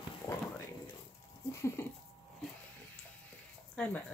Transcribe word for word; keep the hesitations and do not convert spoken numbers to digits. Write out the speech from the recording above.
Boring. I'm